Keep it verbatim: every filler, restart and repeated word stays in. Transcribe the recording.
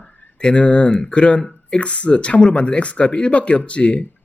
되는 그런 x, 참으로 만든 x 값이 일밖에 없지.